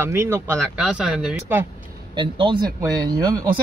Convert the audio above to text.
Camino para la casa de Vista. Entonces, pues yo, o sea,